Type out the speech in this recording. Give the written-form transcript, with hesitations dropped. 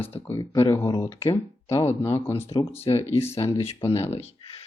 Пластикові перегородки та одна конструкція із сендвіч-панелей.